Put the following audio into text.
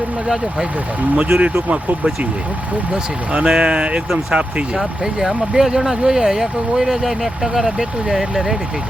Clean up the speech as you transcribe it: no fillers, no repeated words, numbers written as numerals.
જાજો ફાયદો થાય. મજૂરી ટૂંકમાં ખૂબ બચી જાય. ખૂબ ખૂબ બસી જાય. અને એકદમ સાફ થઈ જાય. સાફ થઈ જાય. આમાં બે જણા જોઈએ, એક ઓયરે જાય ને એક ટગારા દેતું જાય એટલે રેડી થઈ જાય.